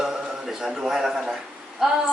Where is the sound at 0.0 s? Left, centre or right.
Centre.